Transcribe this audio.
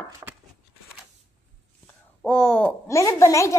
ओ मैंने बनाई।